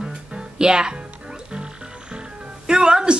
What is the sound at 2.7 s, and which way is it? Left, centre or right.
Music, right.